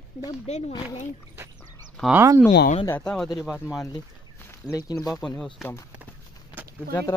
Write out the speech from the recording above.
डब्बे नुआ ले। हाँ, नुआवण लेता हो, तेरी बात मान ली, लेकिन बा कोनी उसका।